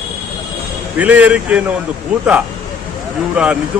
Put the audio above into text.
ಬೆಲೆ ಏರಿಕೆ ಅನ್ನೋ ಒಂದು ಭೂತ ಇವರ ನಿಜ.